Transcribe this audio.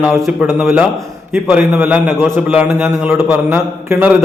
ആവശ്യപ്പെടുന്ന വില. ഈ പറയുന്ന വില നെഗോഷ്യബിൾ ആണ്. ഞാൻ നിങ്ങളോട് പറഞ്ഞ കിണർ.